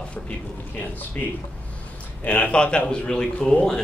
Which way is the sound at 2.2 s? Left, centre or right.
Left.